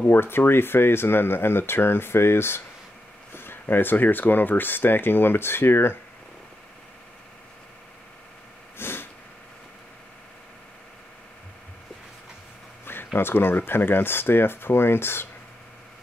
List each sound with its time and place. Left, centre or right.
0.0 s speech: left
8.7 s a sound: left
12.8 s speech: left